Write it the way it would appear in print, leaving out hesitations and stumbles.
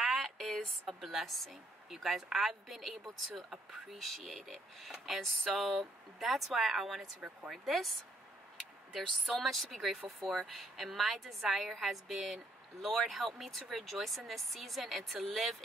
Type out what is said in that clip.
That is a blessing, you guys. I've been able to appreciate it. And so that's why I wanted to record this. There's so much to be grateful for, and my desire has been, Lord, help me to rejoice in this season and to live.